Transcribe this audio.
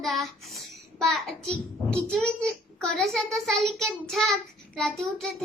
কিচিমিচি করে সাদা শালিকের ঝাঁক, রাতে উঠে।